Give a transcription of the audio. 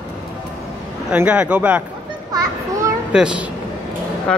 And go ahead, go back. What's the platform? This.